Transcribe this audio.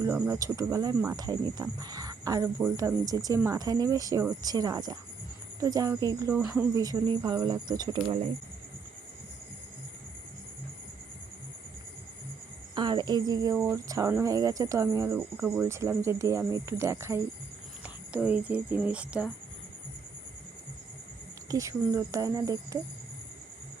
আমরা ছোটোবেলায় মাথায় নিতাম আর বলতাম যে যে মাথায় নেবে সে হচ্ছে রাজা। তো যাই হোক, এগুলো ভীষণই ভালো লাগতো ছোটোবেলায়। আর এদিকে ওর ছাড়ানো হয়ে গেছে, তো আমি আর ওকে বলছিলাম যে দে আমি একটু দেখাই। তো এই যে জিনিসটা কি সুন্দর, তাই না দেখতে?